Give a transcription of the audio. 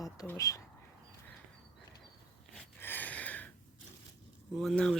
Теж. Вона.